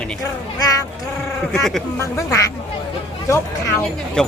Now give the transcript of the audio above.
นี่ ครับ ครับ บังทั้งฐาน จบข่าว จบ